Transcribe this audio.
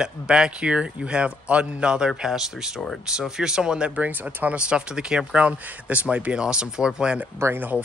Back here, you have another pass-through storage. So if you're someone that brings a ton of stuff to the campground, this might be an awesome floor plan. Bring the whole